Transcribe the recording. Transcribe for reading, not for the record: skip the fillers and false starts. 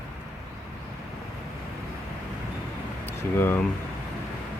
지금.